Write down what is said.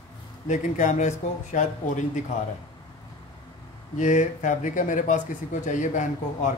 लेकिन कैमरा इसको शायद ऑरेंज दिखा रहा है। ये फैब्रिक है मेरे पास, किसी को चाहिए बहन को। और।